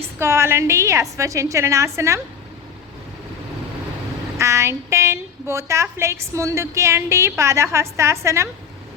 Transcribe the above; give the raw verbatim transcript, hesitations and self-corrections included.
తీసుకోవాలండి అశ్వచంచలనాసనం. And ten, both of legs ముందుకి అండి, పాదహస్తాసనం.